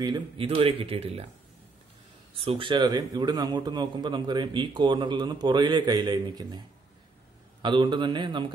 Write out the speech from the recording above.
ഇതുവരെ കിട്ടിയിട്ടില്ല. സൂക്ഷിച്ചാലറിയാം, ഇവിടുന്ന് അങ്ങോട്ട് നോക്കുമ്പോൾ നമുക്കറിയാം ഈ കോർണറിൽ നിന്ന് പുറകിലേക്കായി ലൈൻ നിൽക്കുന്നത്. അതുകൊണ്ട് തന്നെ നമുക്ക്